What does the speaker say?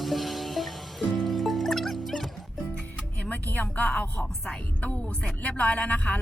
เห็นเมื่อกี้ยอมก็เอาของใส่ตู้เสร็จเรียบร้อยแล้วนะคะ